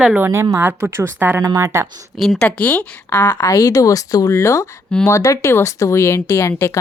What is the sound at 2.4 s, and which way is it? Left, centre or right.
Speech, centre.